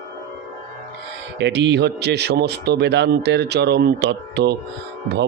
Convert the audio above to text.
এটি হচ্ছে সমস্ত বেদান্তের চরম তত্ত্ব।